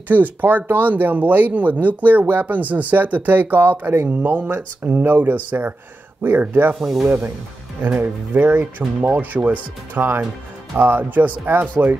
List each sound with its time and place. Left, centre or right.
0.1 s speech: right
4.1 s speech: right
6.8 s speech: centre
8.0 s speech: right